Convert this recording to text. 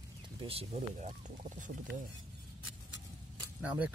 বেশি বড় হয়ে যায়, একটু কত ছোট দেয় না আমরা।